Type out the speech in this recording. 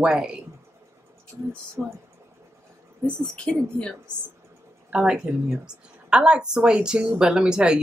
Sway. Sway. This is Kitten Heels. I like Kitten Heels. I like Sway too, but let me tell you.